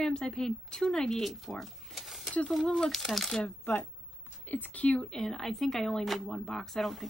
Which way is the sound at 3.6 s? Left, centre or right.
Left.